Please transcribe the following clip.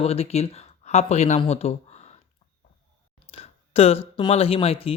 देखील हा परिणाम होतो. तर तुम्हाला ही माहिती.